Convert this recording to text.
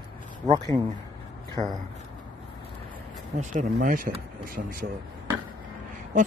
Rocking car. What's that, a motor of some sort? What's